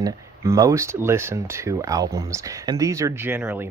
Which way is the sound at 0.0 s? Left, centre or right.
Centre.